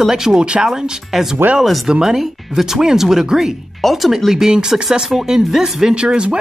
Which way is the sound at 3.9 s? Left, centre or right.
Centre.